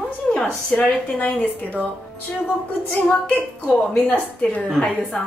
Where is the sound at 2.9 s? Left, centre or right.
Left.